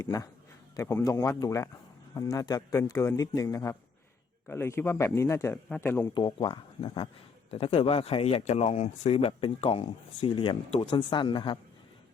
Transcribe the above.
นะ แต่ผมลองวัดดูแล้ว มันน่าจะเกินเกินนิดนึงนะครับ ก็เลยคิดว่าแบบนี้น่าจะลงตัวกว่านะครับ แต่ถ้าเกิดว่าใครอยากจะลองซื้อแบบเป็นกล่องสี่เหลี่ยมตูดสั้น ๆ นะครับ